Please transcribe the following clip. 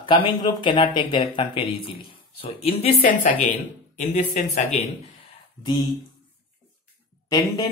Coming group cannot take the electron pair easily. So in this sense again, the tendency.